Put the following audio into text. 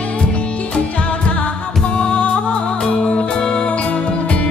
ជាចៅណាបង។